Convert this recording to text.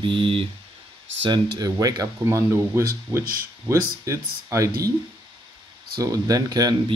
Be sent a wake up commando with its ID, so it then can be